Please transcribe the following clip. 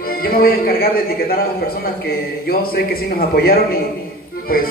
Yo me voy a encargar de etiquetar a las personas que yo sé que sí nos apoyaron y pues.